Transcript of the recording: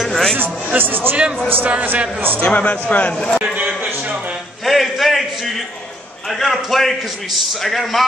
This is Jim from Stars After the Storm. You're my best friend. Dude, good show, man. Hey, thanks, dude. I gotta play because I got a